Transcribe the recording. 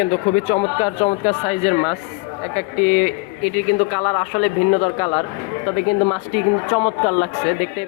কিন্তু খুবই চমৎকার চমৎকার সাইজের মাছ এক একটি। এটির কিন্তু কালার আসলে ভিন্নতর কালার, তবে কিন্তু মাছটি কিন্তু চমৎকার লাগছে দেখতে।